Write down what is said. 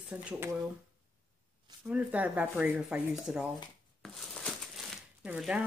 Essential oil. I wonder if that evaporated if I used it all. Now we're down.